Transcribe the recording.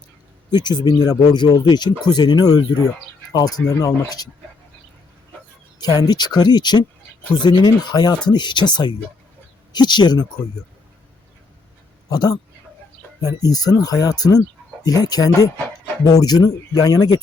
300 bin lira borcu olduğu için kuzenini öldürüyor altınlarını almak için. Kendi çıkarı için kuzeninin hayatını hiçe sayıyor. Hiç yerine koyuyor. Adam yani insanın hayatının ile kendi borcunu yan yana getiriyor.